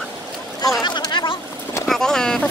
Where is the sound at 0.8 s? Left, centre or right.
Left.